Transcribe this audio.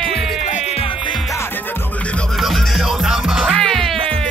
Hey!